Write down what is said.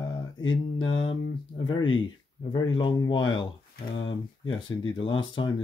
in a very long while. Yes, indeed, the last time